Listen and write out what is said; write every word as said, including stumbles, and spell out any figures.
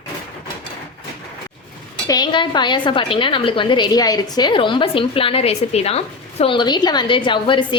தேங்காய் பாயாசம் பார்த்தீங்கன்னா நம்மளுக்கு வந்து ரெடி ஆயிருச்சு. ரொம்ப சிம்பிளான ரெசிபி தான். ஸோ உங்கள் வீட்டில் வந்து ஜவ்வரிசி.